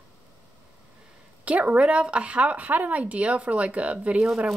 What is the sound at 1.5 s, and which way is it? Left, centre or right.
Speech, right.